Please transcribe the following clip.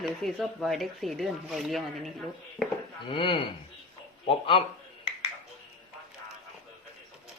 หรือสี่ศพไว้เด็ก4 เดือนไว้เลี้ยงอันนี้ลูก Pop up.